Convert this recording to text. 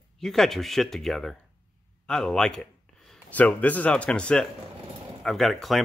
You got your shit together. I like it. So this is how it's going to sit. I've got it clamped.